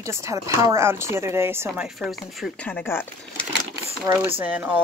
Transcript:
Just had a power outage the other day, so my frozen fruit kind of got frozen all.